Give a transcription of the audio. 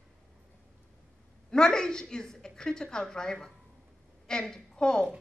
Knowledge is a critical driver and core